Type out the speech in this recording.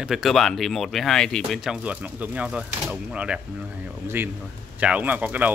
Về cơ bản thì 1 với 2 thì bên trong ruột nó cũng giống nhau thôi, ống nó đẹp như này, ống zin thôi. Chả ống nào có cái đầu.